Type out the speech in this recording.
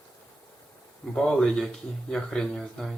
Бали які, я хрен його знаю.